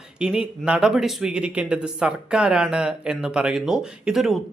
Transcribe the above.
ഇനി നടപടി സ്വീകരിക്കേണ്ടത് സർക്കാരാണ് എന്ന് പറയുന്നു. ഇതൊരു